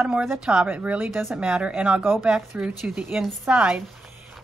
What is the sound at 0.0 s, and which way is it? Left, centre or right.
A woman's voice, centre.